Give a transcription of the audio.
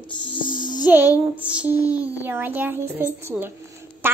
Gente, olha a receitinha. Tá?